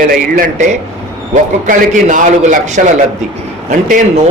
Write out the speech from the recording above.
ఇళ్ళంటే ఒక్కొక్కరికి 4 లక్షల లబ్ధి. అంటే.